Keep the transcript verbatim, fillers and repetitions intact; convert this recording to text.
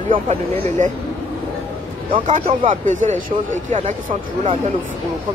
Lui ont pas donné le lait. Donc quand on va apaiser les choses et qu'il y en a qui sont toujours là en train de foutre.